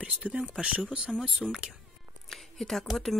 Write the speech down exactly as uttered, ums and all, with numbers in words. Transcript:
Приступим к пошиву самой сумки. Итак, вот у меня.